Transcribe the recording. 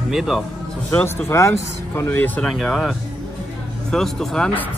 Middag. Så først og fremst kan du vise den greia her. Først og fremst.